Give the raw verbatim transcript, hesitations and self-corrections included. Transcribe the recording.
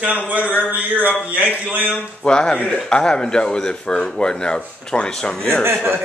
Kind of weather every year up in Yankee Land. Well, I haven't I haven't dealt with it for what now, twenty some years. But.